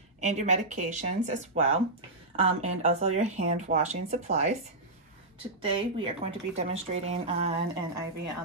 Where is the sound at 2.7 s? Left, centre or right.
Right.